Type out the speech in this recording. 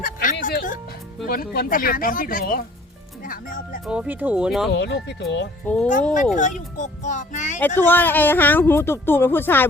อันนี้คือผลผลิตของพี่โถ ไปหาแม่ออฟแล้ว โอ้พี่ถู พี่ เนาะ โถลูกพี่โถ โอ้ ก็มันเคยอยู่กกอกไง ไอตัวไอหางหูตุบๆเป็นผู้ชาย